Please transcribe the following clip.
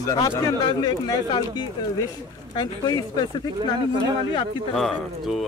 आपके अंदाज में एक नए साल की विश एंड कोई स्पेसिफिक प्लानिंग होने वाली है आपकी तरफ से? हाँ, तो।